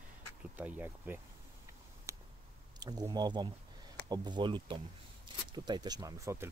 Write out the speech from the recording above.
Tutaj jakby gumową obwolutą. Tutaj też mamy fotel.